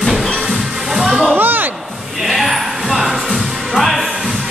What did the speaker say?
Come on! Yeah, come on. Drive it.